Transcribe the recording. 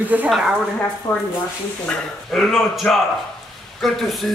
We just had an hour and a half party last weekend. Hello, John. Good to see